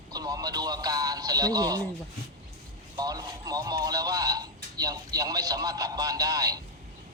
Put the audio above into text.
คุณหมอมาดูอาการเสร็จแล้วก็ ไม่เห็นเลยว่ะ หมอมองแล้วว่ายังไม่สามารถกลับบ้านได้